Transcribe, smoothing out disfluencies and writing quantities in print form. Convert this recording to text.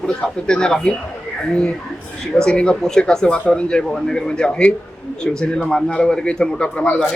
पुढे सातत्याने राहील आणि शिवसेनेला पोषक असं वातावरण जय भवानीनगरमध्ये आहे. शिवसेनेला मानणारा वर्ग इथं मोठ्या प्रमाणात आहे.